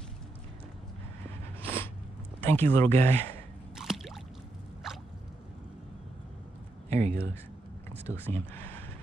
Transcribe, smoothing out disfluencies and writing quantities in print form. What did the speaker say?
Thank you, little guy. There he goes. I can still see him.